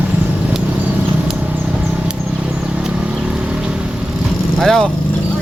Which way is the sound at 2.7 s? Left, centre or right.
Centre.